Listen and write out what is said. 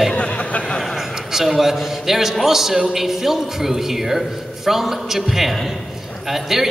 So there is also a film crew here from Japan. There